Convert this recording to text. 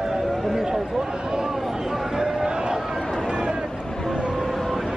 Pomieszał go?